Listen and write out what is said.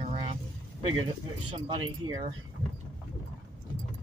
Around. Figured there's somebody here.